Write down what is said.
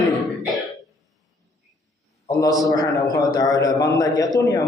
আল্লাহ সুবহানাহু ওয়া তাআলা বান্দাকে এত নিয়ামত।